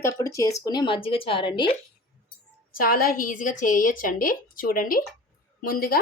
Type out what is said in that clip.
అప్పుడు చేసుకునే మజ్జిగ చారండి. చాలా ఈజీగా చేయొచ్చండి. చూడండి, ముందుగా.